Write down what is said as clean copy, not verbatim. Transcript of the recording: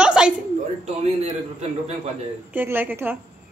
सही से। अरे टॉमी ने रुपये रुपये पा जाए। केक लेके खिला।